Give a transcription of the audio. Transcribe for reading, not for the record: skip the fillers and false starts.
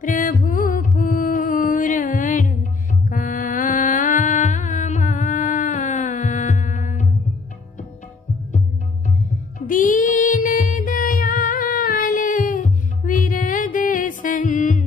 प्रभु पूरण कामा. Deen Dayal विरद.